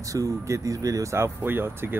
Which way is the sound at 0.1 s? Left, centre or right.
Right.